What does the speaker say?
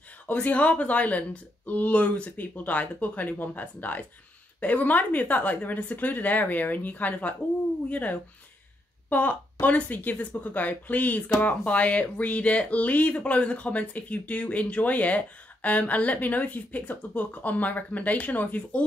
Obviously, Harper's Island, loads of people die. The book, only one person dies. But it reminded me of that, like they're in a secluded area and you kind of like, oh, you know. But honestly, give this book a go. Please go out and buy it, read it, leave it below in the comments if you do enjoy it. And let me know if you've picked up the book on my recommendation or if you've